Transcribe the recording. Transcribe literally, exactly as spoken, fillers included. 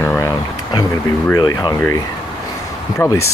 Around. I'm gonna be really hungry. I'm probably